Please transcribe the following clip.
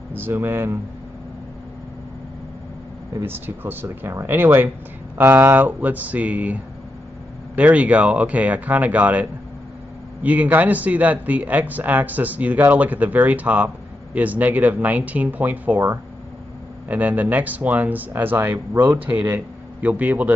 Zoom in. Maybe it's too close to the camera. Anyway, let's see. There you go. Okay, I kind of got it. You can kind of see that the x-axis, you got to look at the very top, is negative 19.4. And then the next ones, as I rotate it, you'll be able to